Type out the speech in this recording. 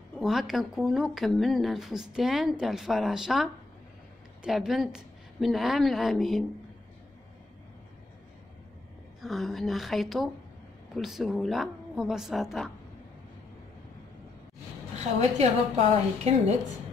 وهكا نكونوا كملنا الفستان تاع الفراشة تاع بنت من عام لعامين. هنا خيطو بكل سهولة وبساطة. اخواتي الروبه راهي كملت.